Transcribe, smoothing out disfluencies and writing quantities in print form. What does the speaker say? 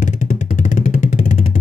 (no speech)